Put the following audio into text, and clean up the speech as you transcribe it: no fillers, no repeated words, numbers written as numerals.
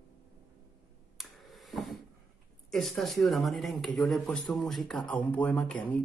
Esta ha sido la manera en que yo le he puesto música a un poema que a mí